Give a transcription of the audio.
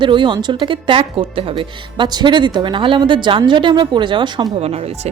ওই অঞ্চলটাকে ত্যাগ করতে হবে বা ছেড়ে দিতে হবে, নাহলে আমাদের যানজটে আমরা পড়ে যাওয়ার সম্ভাবনা রয়েছে।